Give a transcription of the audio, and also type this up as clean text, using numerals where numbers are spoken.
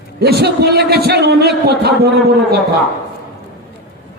এসে বলে গেছেন অনেক কথা, বড় বড় কথা।